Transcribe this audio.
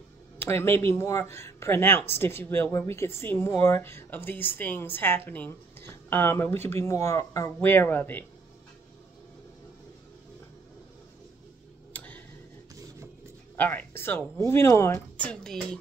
Or it may be more pronounced, if you will, where we could see more of these things happening, and we could be more aware of it. All right, so moving on to the